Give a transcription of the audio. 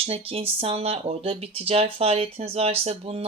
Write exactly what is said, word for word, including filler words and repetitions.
Dışındaki insanlar, orada bir ticari faaliyetiniz varsa bunlar.